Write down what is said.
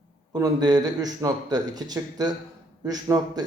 Bunun değeri 3.2 çıktı. 3.